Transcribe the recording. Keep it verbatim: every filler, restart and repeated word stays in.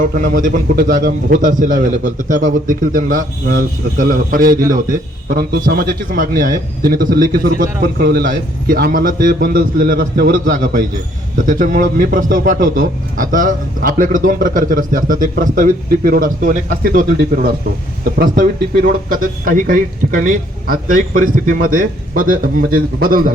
गावठाणामध्ये पण कुठे जागा होत असेल अवेलेबल, तर त्याबाबत देखील त्यांना अ, कल- पर्याय दिले होते. परंतु समाजाचीच मागणी आहे, त्यांनी तसं लेखी स्वरूपात पण कळवलेलं आहे की आम्हाला ते बंद असलेल्या रस्त्यावरच जागा पाहिजे. तर त्याच्यामुळं मी प्रस्ताव पाठवतो. आता आपल्याकडे दोन प्रकारचे रस्ते असतात, एक प्रस्तावित डीपी रोड असतो आणि एक अस्तित्वातील डीपी रोड असतो. तर प्रस्तावित डीपी रोड कदाचित काही काही ठिकाणी आत्यायिक परिस्थितीमध्ये बदल म्हणजे बदल झाला.